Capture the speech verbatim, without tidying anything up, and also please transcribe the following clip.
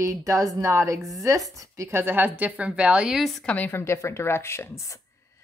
Does not exist because it has different values coming from different directions.